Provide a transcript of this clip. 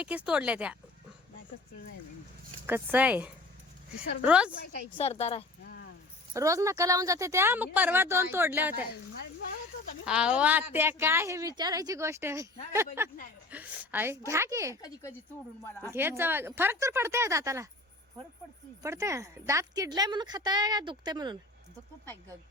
नक्कीच तोडल्या त्या. नाही, कच्चं नाही. कसं आहे? रोज सरदार आहे. रोज नका लावून जाते त्या. मग परवा दोन तोडल्या होत्या. अहो आत्या, काय हे विचारायची गोष्ट आहे? आई, घ्या की. कधी कधी तोडून मला. घेत जावा. फरक तर पडतंय दाताला? फरक पडतोय. पडतंय. दात किडलाय म्हणून खाताय का दुखतंय म्हणून? दुखत नाही.